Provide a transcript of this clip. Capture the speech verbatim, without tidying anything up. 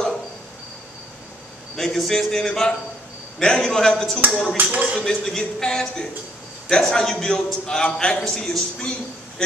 Up. Making sense to anybody? Now you don't have the tool or the resourcefulness to get past it. That's how you build uh, accuracy and speed.